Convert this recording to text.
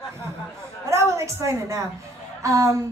But I will explain it now.